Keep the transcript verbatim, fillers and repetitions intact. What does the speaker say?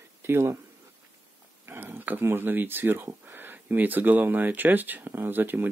Тело, как можно видеть сверху, имеется головная часть, затем